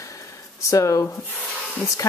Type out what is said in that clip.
So this kind